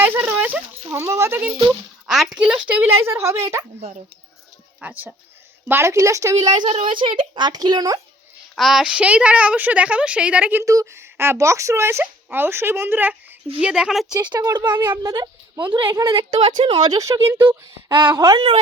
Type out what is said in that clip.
রয়েছে, সম্ভবত কিন্তু 8 কিলো স্টেবিলাইজার হবে এটা। 12। আচ্ছা, 12 কিলো স্টেবিলাইজার রয়েছে এটি, 8 কিলো নয়। আর সেই ধারে অবশ্য দেখাবো, সেই ধারে কিন্তু বক্স রয়েছে। অবশ্যই বন্ধুরা গিয়ে দেখানোর চেষ্টা করবো আমি আপনাদের। বন্ধুরা এখানে দেখতে পাচ্ছেন অজস্র কিন্তু হর্ন।